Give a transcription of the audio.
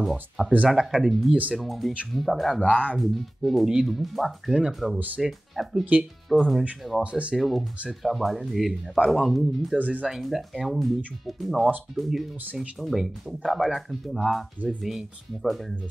Gosta. Apesar da academia ser um ambiente muito agradável, muito colorido, muito bacana para você, é porque provavelmente o negócio é seu ou você trabalha nele, né? Para o aluno, muitas vezes ainda é um ambiente um pouco inóspito, onde ele não se sente tão bem. Então, trabalhar campeonatos, eventos, confraternizações,